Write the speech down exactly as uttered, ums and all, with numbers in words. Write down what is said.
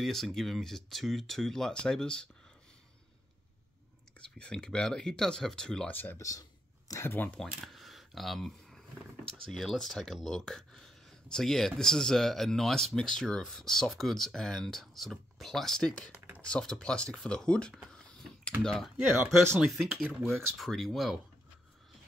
And give him his two, two lightsabers. Because if you think about it, he does have two lightsabers at one point. Um, so yeah, let's take a look. So yeah, this is a, a nice mixture of soft goods and sort of plastic, softer plastic for the hood. And uh, yeah, I personally think it works pretty well.